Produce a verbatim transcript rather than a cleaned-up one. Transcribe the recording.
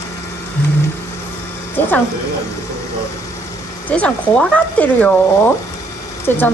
ジェイちゃん、ジェイちゃん怖がってるよ。ジェイちゃん。